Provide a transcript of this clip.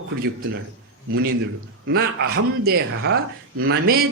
చెప్తున్నాడు మునీంద్రుడు. నా అహం దేహ నమే.